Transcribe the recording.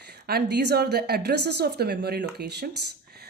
And these are the addresses of the memory locations.